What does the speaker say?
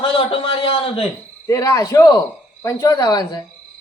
Auto મારી આવવાનો છે. તે રાશો પણ ચો જવાનું છે?